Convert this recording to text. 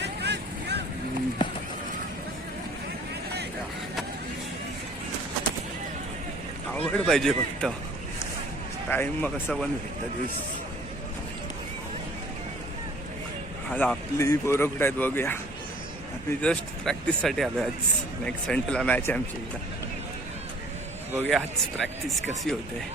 आवड पाहिजे फक्त, टाईम मग कसं पण भेटतं दिवस. आज आपली पोरं कुठे आहेत बघूया. आम्ही जस्ट प्रॅक्टिससाठी आलो आज. नेक्स्ट संडेला मॅच आहे आमची इथं. बघूया आज प्रॅक्टिस कशी होते.